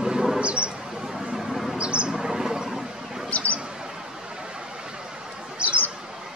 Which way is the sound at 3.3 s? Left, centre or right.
Left.